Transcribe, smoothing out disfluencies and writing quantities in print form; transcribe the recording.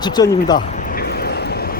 직전입니다.